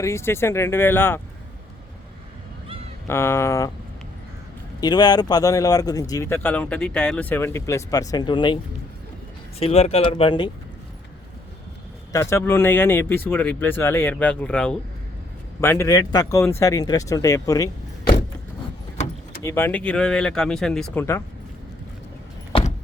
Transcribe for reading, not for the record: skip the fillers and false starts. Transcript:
Registration 2026 10వ నెల వరకు దీని జీవితకాలం ఉంటుంది. టైర్లు 70+% ఉన్నాయి. సిల్వర్ కలర్ బండి. టచ్అప్లు ఉన్నాయి కానీ ఏ పీస్ కూడా రీప్లేస్ కాలే, ఎయిర్ బ్యాగులు రావు. బండి రేట్ తక్కువ ఉంది సార్, ఇంట్రెస్ట్ ఉంటే చెప్పుర్రి. ఈ బండికి 20,000 కమిషన్ తీసుకుంటా.